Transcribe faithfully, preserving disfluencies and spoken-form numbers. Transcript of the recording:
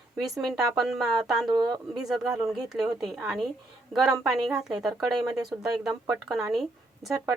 वीस मिनटं आपण तांदूळ भिजत घालून घेतले होते आणि गरम पाणी घातले तर कढईमध्ये सुद्धा एकदम पटकन आणि झटपट.